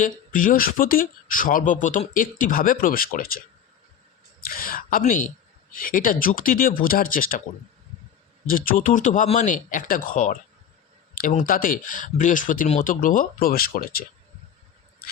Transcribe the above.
বৃহস্পতি সর্বপ্রথম একটিভাবে প্রবেশ করেছে। আপনি এটা যুক্তি দিয়ে বোঝার চেষ্টা করুন যে চতুর্থ ভাব মানে একটা ঘর এবং তাতে বৃহস্পতির মতো গ্রহ প্রবেশ করেছে।